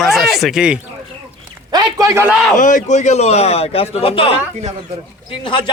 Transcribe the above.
মাছ আসছে কি? এই কই গেল? এই কই গেল কাস্টমার? 3000।